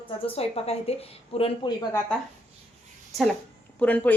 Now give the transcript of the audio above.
जो स्वयंपाक आहे ते पुरणपोळी बघा आता. चला पुरणपोळी.